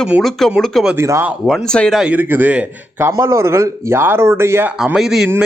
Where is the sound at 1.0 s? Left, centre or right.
Right.